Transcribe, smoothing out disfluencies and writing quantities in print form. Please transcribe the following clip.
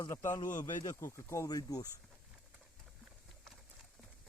Напевно, вийде кока-коловий душ.